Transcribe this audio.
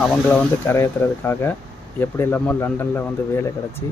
அவங்கள வந்து கரையேற்றுறதுக்காக எப்படி இல்லாமல் லண்டனில் வந்து வேலை கிடச்சி.